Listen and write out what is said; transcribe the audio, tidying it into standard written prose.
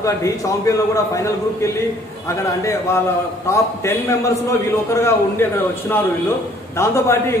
ఢీ champion లో కూడా final గ్రూప్కి వెళ్ళి అక్కడ అంటే వాళ్ళ టాప్ 10 మెంబర్స్ లో వీళ్ళు ఒకరుగా ఉండి అక్కడ వచ్చినారు వీళ్ళు. దాంతోపాటు.